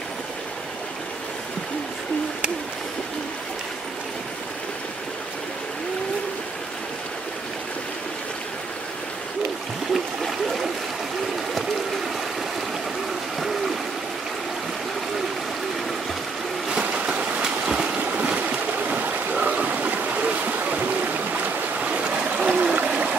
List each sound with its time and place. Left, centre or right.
9.9 s stream: centre
16.8 s a sound: centre
18.0 s stream: right